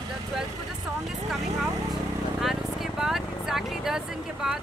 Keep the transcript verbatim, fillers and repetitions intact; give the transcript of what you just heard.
The twelfth को the song is coming out and उसके बाद एग्जैक्टली दस दिन के बाद।